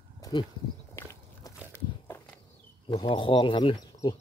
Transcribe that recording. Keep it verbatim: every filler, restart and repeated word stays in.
บ่พอคลองทำนะ